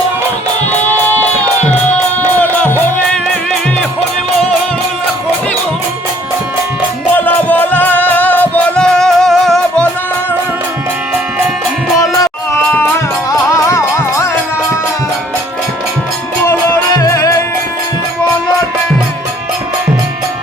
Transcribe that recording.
বলা হরি হরি বল হরি বল। বলা বলা বলা বলা বলা বল রে বল রে।